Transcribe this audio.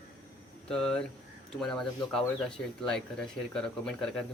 तर तुम्हाला माझा ब्लॉग आवडत असेल तर लाईक करा, शेअर करा, कमेंट करा, कारण.